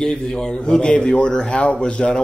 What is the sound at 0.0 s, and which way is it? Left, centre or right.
Speech, centre.